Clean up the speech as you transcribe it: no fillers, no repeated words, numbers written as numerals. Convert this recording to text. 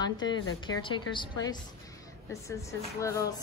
The caretaker's place. This is his little